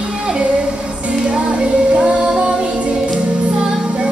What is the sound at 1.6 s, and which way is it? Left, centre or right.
Music, right.